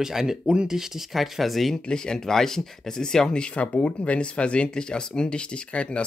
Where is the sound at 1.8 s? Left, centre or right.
Centre.